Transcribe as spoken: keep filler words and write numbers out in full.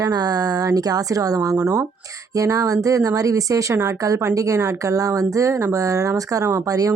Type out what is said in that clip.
நான் அன்றைக்கி ஆசீர்வாதம் வாங்கணும். ஏன்னா வந்து இந்த மாதிரி விசேஷ நாட்கள், பண்டிகை நாட்கள்லாம் வந்து நம்ம நமஸ்காரம் பரியவங்க.